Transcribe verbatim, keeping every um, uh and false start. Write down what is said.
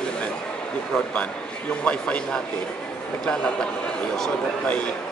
Implement the broadband, yung wifi natin, naglalatag na tayo so that by